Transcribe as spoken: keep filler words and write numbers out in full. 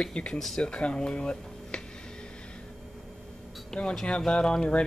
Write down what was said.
You can still kind of wiggle it. Then once you have that on, you're ready.